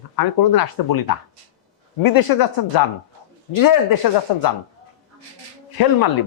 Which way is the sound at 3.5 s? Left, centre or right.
Left.